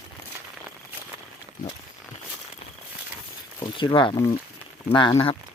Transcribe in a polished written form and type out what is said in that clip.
ผมคิดว่ามันนานนะครับ